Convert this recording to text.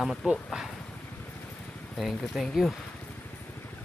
Salamat po. Thank you, thank you.